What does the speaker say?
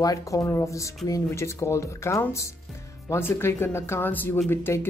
Right corner of the screen, which is called accounts. Once you click on accounts, you will be taken